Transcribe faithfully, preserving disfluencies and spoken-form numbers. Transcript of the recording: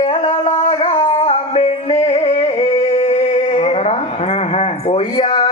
ஏழழகா பெண்ணே. அடடா, ஆஹா. பொய்யா.